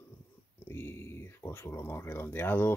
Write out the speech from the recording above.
Y con su lomo redondeado,